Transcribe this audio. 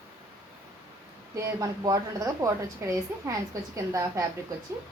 మనకి బార్డర్ ఉంటుంది కదా, బార్డర్ వచ్చి ఇక్కడ వేసి హ్యాండ్స్కి వచ్చి కింద ఫ్యాబ్రిక్ వచ్చి.